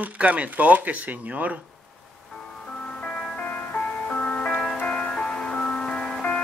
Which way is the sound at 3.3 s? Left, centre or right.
Left.